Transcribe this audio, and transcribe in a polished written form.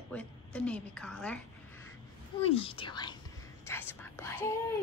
With the Navy collar. What are you doing? That's my buddy.